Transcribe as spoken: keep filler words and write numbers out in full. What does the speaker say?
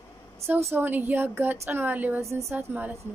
ሰው ሰውን እያጋጨ ነው ያለ በዚህን ሰዓት ማለት ነው።